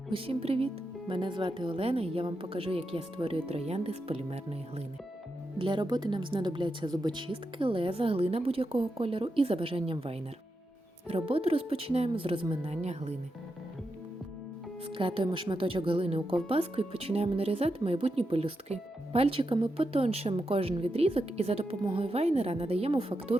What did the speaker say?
Усім привіт! Мене звати Олена, і я вам покажу, як я створюю троянди з полімерної глини. Для роботи нам знадобляться зубочистки, леза, глина будь-якого кольору і за бажанням вайнер. Роботу розпочинаємо з розминання глини. Скатуємо шматочок глини у ковбаску і починаємо нарізати майбутні пелюстки. Пальчиками потоншуємо кожен відрізок і за допомогою вайнера надаємо фактуру.